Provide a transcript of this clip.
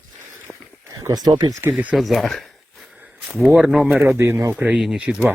Костопільський лісозах. Вор номер один на Україні чи два.